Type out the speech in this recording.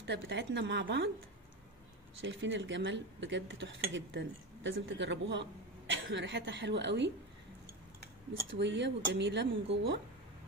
بتاعتنا مع بعض. شايفين الجمال بجد تحفة جدا، لازم تجربوها. ريحتها حلوة قوي، مستوية وجميلة من جوه.